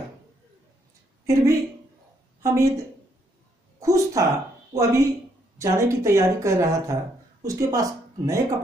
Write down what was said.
फिर भी हमीद खुश था, वह अभी जाने की तैयारी कर रहा था। उसके पास नए कपड़े।